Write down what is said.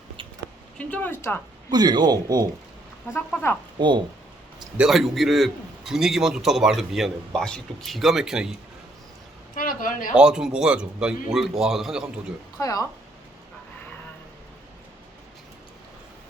진짜 맛있다. 그지? 어. 바삭바삭. 어. 내가 여기를 분위기만 좋다고 말해서 미안해. 맛이 또 기가 막히네. 하나 더 할래요? 아, 좀 먹어야죠. 나 원래 와, 한 잔 더 줘요. 커요.